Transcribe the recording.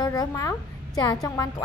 រើសមកចាចង់បាន។